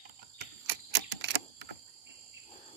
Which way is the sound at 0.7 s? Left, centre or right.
Right.